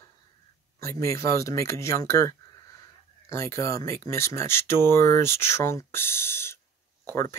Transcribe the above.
Like me, if I was to make a junker, like make mismatched doors, trunks, quarter.